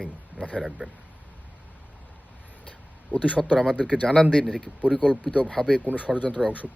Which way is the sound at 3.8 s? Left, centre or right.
Left.